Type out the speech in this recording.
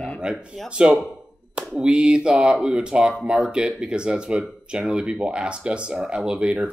Right? Yep. So we thought we would talk market because that's what generally people ask us, our elevator.